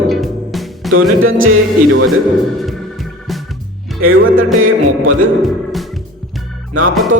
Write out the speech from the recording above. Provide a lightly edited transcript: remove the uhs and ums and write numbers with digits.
9520 7830 41.